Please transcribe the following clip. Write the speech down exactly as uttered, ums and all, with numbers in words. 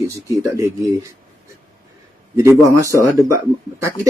Sikit-sikit tak dia pergi. Jadi buang masa lah debat. Takut.